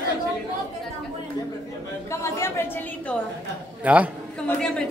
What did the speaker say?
Como siempre, Chelito. ¿Ah? Como siempre.